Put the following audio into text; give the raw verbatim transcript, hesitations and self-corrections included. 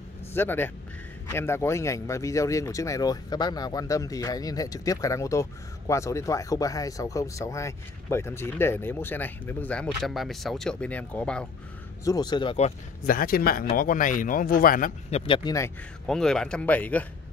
Rất là đẹp. Em đã có hình ảnh và video riêng của chiếc này rồi. Các bác nào quan tâm thì hãy liên hệ trực tiếp Khải Đăng ô tô qua số điện thoại không ba hai sáu không sáu hai bảy tám chín để lấy mẫu xe này với mức giá một trăm ba mươi sáu triệu, bên em có bao rút hồ sơ cho bà con. Giá trên mạng nó con này nó vô vàn lắm, nhập nhật như này có người bán trăm bảy cơ.